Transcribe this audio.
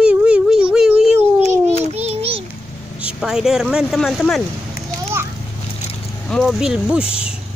Spiderman teman-teman. Mobil bus.